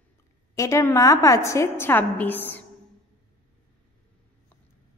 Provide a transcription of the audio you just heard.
এটার মাপ আছে 26।